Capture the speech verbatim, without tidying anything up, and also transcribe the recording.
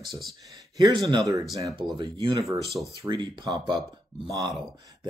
Here's another example of a universal three D pop-up model that